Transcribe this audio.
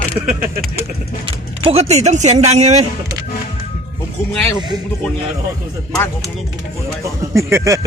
ปกติต้องเสียงดังใช่ไหม ผมคุมไง ผมคุมทุกคนไง บ้านผมผมต้องคุมทุกคนไว้